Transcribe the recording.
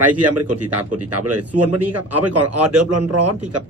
ครที่ยังไม่ได้กดติดตามกดติดตามไปเลย ส่วนวันนี้ครับเอาไปก่อนออเดิร์ฟร้อนๆที่กับ